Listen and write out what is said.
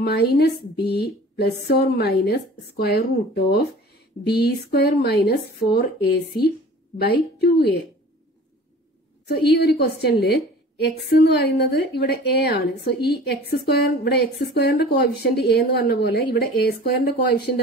Minus b plus or minus square root of b square minus 4ac by 2a. So ഈ ഒരു ക്വസ്റ്റ്യനിൽ X എന്ന് പറയുന്നത് ഇവിടെ എ ആണ്. സോ ഈ എക്സ് സ്ക്വയർ, ഇവിടെ എക്സ് സ്ക്വയറിന്റെ കോഎഫിഷ്യന്റ് എ എന്ന് പറഞ്ഞ പോലെ ഇവിടെ എ സ്ക്വയറിന്റെ കോഎഫിഷ്യന്റ്.